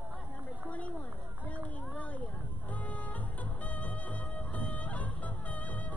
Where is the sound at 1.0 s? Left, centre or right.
Left.